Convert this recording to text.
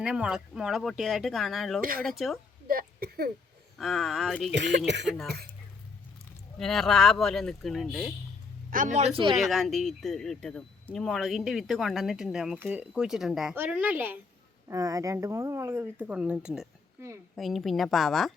പിന്നെ മുള പൊട്ടിയതായിട്ട് കാണാനുള്ളൂ. എവിടെ ചോ? ആ ഒരു ഗ്രീൻ ഉണ്ടോ, ഇങ്ങനെ റാ പോലെ നിൽക്കുന്നുണ്ട്. പിന്നെ സൂര്യകാന്തി വിത്ത് ഇട്ടതും. ഇനി മുളകിന്റെ വിത്ത് കൊണ്ടുവന്നിട്ടുണ്ട്, നമുക്ക് കുഴിച്ചിട്ടുണ്ടേ. ഒരെണ്ണല്ലേ? ആ, 2-3 മുളക് വിത്ത് കൊണ്ടുവന്നിട്ടുണ്ട്. ഇനി പിന്നെ പാവ.